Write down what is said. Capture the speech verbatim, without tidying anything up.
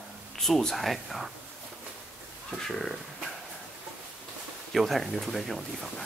住宅啊，就是犹太人就住在这种地方。